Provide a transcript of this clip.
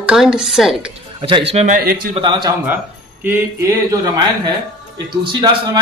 कांड सर्ग। अच्छा, इसमें मैं एक चीज बताना चाहूंगा कि ये जो रामायण है, ये तुलसीदास रामायण।